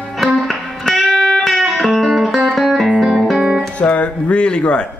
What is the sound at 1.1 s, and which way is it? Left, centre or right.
Music, centre.